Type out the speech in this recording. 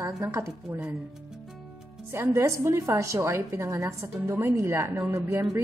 Ng Katipunan. Si Andres Bonifacio ay ipinanganak sa Tondo, Maynila noong Nobyembre.